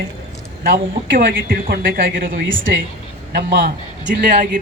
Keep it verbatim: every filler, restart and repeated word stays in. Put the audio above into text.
ನಾವು ಮುಖ್ಯವಾಗಿ ತಿಳ್ಕೊಳ್ಬೇಕಾಗಿರೋದು ಇಷ್ಟೇ, ನಮ್ಮ ಜಿಲ್ಲೆ ಆಗಿ.